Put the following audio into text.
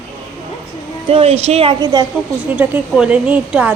তো এসেই আগে দেখো পুচকুটাকে কোলে নিয়ে একটু।